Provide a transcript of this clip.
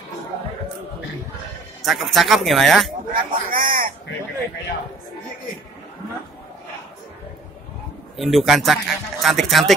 Cakep-cakep nih, Pak ya. Indukan cantik-cantik.